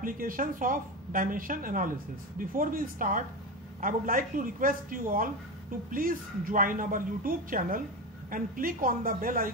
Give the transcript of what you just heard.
Applications of dimension analysis. Before we start, I would like to request you all to please join our YouTube channel and click on the bell icon.